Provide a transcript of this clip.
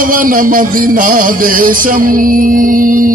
పావనమది నా దేశం.